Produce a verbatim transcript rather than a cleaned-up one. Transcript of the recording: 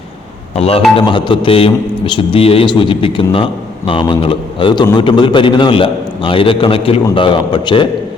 അള്ളാഹുവിന്റെ മഹത്വത്തെയും വിശുദ്ധിയെയും സൂചിപ്പിക്കുന്ന നാമങ്ങൾ അത് തൊണ്ണൂറ്റൊമ്പതിൽ പരിമിതമല്ല, ആയിരക്കണക്കിൽ ഉണ്ടാകാം. പക്ഷേ.